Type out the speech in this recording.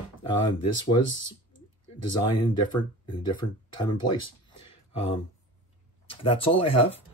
This was designed in a different time and place. That's all I have.